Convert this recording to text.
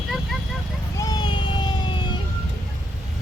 कर, कर, कर, कर.